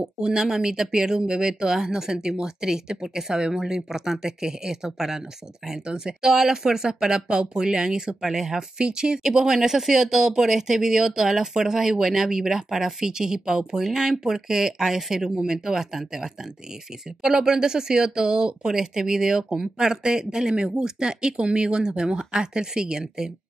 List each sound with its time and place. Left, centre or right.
0.2 s speech: centre
8.7 s speech: right